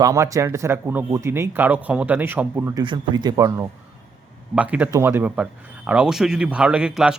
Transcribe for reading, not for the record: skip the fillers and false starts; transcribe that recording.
আমার চ্যানেলটা ছাড়া কোনো গতি নেই, কারো ক্ষমতা নেই সম্পূর্ণ টিউশন ফ্রিতে পড়ানো, বাকিটা তোমাদের ব্যাপার। আর অবশ্যই যদি ভালো লাগে ক্লাস।